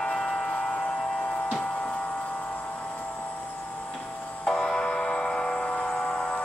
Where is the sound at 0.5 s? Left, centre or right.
Left.